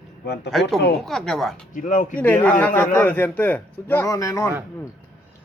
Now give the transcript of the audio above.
วันตะ ไข่ต้มหมูกักเนี่ยว่ะ กินเหล้ากิน นี่ เบียร์ นี่เซนเตอร์เซนเตอร์สุดยอด แน่นอนแน่นอน อืม